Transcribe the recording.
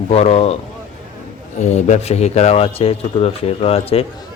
বড় ব্যবসায়িকরাও আছে, ছোট ব্যবসায়িকরাও আছে।